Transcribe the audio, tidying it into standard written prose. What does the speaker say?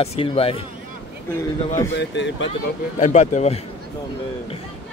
Silva. Empate, Empate, va. No, hombre.